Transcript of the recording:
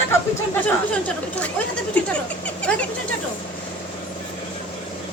পিছন পিছন পিছন চাটো, পিছন, ওই হাতে পিছন চাটো, ওই হাতে পিছন চাটো।